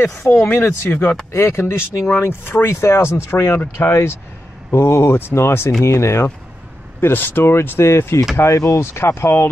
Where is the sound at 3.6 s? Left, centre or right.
Left.